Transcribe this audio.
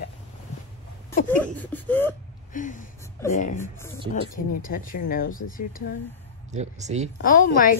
There. Can you touch your nose with your tongue? Yep, see? Oh my.